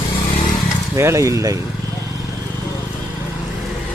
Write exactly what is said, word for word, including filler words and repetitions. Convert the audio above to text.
வேலை இல்லை.